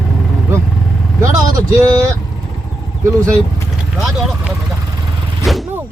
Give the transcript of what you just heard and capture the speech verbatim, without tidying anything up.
રામ રામ. લેડો હવે તો જે પેલું સાહેબ રાજ વાળો ખરા ભેગા. નો.